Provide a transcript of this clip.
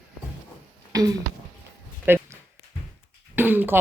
ไป ขอบ